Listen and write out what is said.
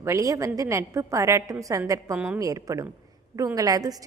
வெளியே வந்து நட்பு பாராட்டும் சந்தர்ப்பமும் ஏற்படும். உங்கள் அதிர்ஷ்ட